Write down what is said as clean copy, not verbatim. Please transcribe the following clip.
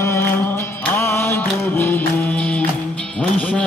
I do believe we shall.